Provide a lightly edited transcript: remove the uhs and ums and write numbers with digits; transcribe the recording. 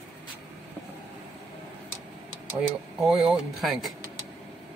Oil in tank.